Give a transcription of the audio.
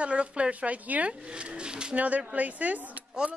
A lot of flares right here, in other places. All